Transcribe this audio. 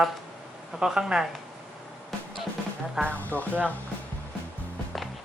แล้วก็ข้างใน หน้าตาของตัวเครื่อง